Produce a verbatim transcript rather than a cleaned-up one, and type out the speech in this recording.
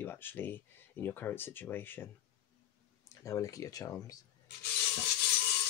You actually in your current situation. Now we look at your charms.